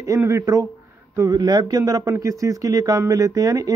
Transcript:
In vitro, तो lab के अंदर अपन किस चीज़ के लिए काम में लेते हैं, यानी।